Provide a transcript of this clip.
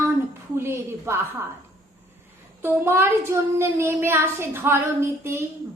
ফুলের বাহার। তোমার জন্য নেমে আসে ধরণীতে।